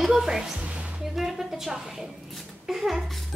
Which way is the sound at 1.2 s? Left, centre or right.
Centre.